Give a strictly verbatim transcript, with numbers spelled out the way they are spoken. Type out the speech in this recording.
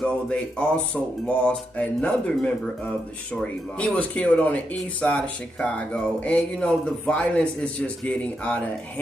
They also lost another member of the Shorty Mob. He was killed on the east side of Chicago, and you know, the violence is just getting out of hand.